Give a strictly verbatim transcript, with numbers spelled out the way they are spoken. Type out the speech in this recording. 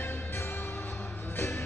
(no speech)